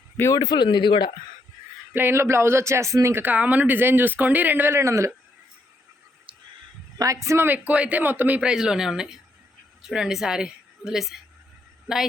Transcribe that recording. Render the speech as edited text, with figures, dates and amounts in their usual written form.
Beautiful ఉంది ఇది కూడా. ప్లెయిన్లో బ్లౌజ్ వచ్చేస్తుంది. ఇంకా కామన్ డిజైన్ చూసుకోండి. 2200. మ్యాక్సిమం ఎక్కువ అయితే మొత్తం ఈ ప్రైస్లోనే ఉన్నాయి. చూడండి శారీ వదిలేసి. నైస్.